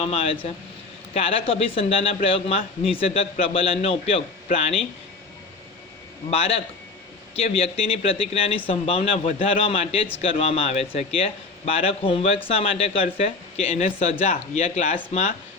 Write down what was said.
આવે છે. કારક અભિસંધાનના પ્રયોગમાં નિષેધક પ્રબલનનો ઉપયોગ પ્રાણી, બાળક કે વ્યક્તિની પ્રતિક્રિયાની સંભાવના વધારવા માટે જ કરવામાં આવે છે. કે બાળક હોમવર્ક શા માટે કરશે? કે એને સજા યા ક્લાસમાં.